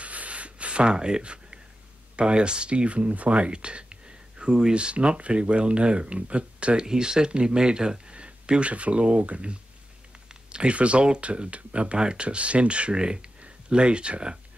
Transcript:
By a Stephen White, who is not very well known, but he certainly made a beautiful organ. It was altered about a century later.